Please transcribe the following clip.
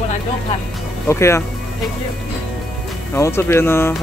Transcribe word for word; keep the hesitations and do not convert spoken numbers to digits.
我懒得拍。 OK 啊。 Thank you。然后这边呢。